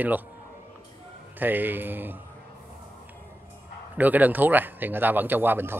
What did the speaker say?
Luôn. Thì đưa cái đơn thuốc ra thì người ta vẫn cho qua bình thường.